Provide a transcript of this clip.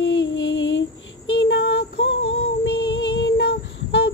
इन आँखों में ना अब।